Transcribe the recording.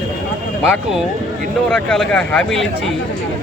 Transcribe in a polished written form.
మాకు ఎన్నో రకాలుగా హామీలు ఇచ్చి.